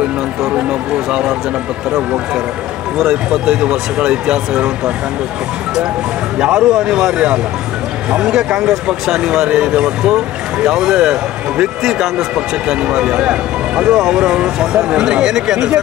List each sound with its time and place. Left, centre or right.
0.6 s speech: right
3.0 s speech: centre
6.3 s speech: centre